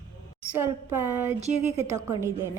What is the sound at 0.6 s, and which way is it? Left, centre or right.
A woman's voice, centre.